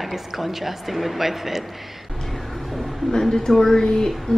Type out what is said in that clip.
Is contrasting with my fit. Mandatory.